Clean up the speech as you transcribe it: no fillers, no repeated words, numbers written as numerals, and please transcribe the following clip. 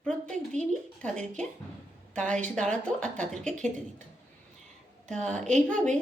প্রত্যেক দিনই তাদেরকে, তারা এসে দাঁড়াতো আর তাদেরকে খেতে দিত। তা এইভাবে।